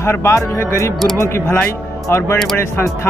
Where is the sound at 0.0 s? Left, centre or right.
Left.